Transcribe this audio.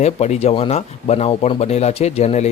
પડી જવાના બનાવો પણ બનેલા છે, જેને લઈ.